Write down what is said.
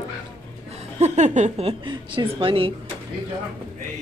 She's funny.